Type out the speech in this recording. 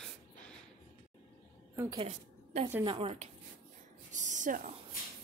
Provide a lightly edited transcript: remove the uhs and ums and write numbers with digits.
Okay, that did not work. So.